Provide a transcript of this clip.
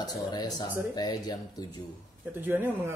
Sore sampai jam 7. Ya, tujuannya.